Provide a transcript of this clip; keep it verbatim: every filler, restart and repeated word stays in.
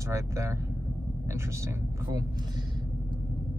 Right there. Interesting. Cool.